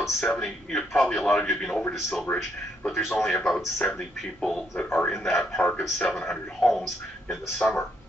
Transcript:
70, probably a lot of you have been over to Silveridge, but there's only about 70 people that are in that park of 700 homes in the summer.